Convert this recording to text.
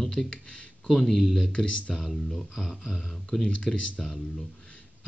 Nanotech con il cristallo.